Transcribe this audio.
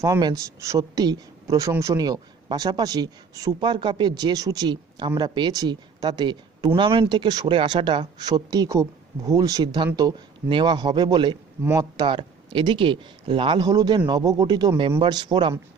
Performance সত্যিই প্রশংসনীয়। পাশাপাশি সুপার কাপে যে সূচি আমরা পেয়েছি তাতে টুর্নামেন্ট থেকে সরে আসাটা সত্যিই খুব ভুল সিদ্ধান্ত নেওয়া হবে বলে মত তার। এদিকে লাল হলুদের নবগঠিত মেম্বার্স ফোরাম।